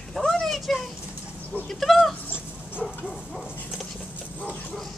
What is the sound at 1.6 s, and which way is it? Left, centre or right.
Goat, centre.